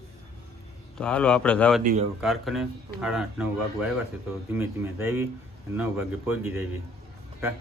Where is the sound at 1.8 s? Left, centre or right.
Right.